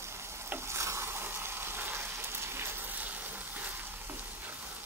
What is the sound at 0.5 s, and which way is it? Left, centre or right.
Frying, right.